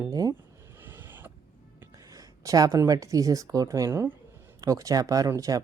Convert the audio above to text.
చేపను బట్టి తీసేసుకోవటమేను. ఒక చేప, రెండు చేప.